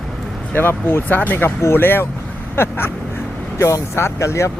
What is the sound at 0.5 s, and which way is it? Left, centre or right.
Speech, left.